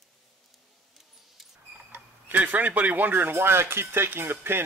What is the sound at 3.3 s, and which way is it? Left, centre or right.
Speech, right.